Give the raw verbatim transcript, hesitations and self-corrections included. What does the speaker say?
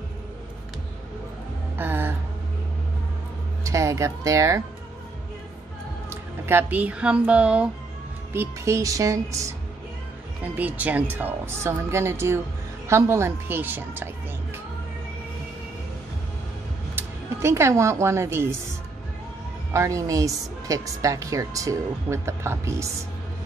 uh, tag up there. I've got be humble, be patient, and be gentle. So I'm gonna do humble and patient, I think. I think I want one of these Artymaze picks back here too with the poppies.